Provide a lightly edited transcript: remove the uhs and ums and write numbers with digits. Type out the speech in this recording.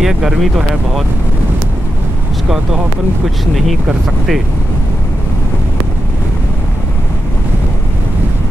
ये गर्मी तो है बहुत, उसका तो अपन कुछ नहीं कर सकते।